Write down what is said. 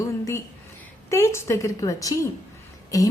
ఉంది. తేజ్ దగ్గరికి వచ్చి,